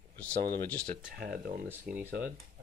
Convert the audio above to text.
Some of them are just a tad on the skinny side.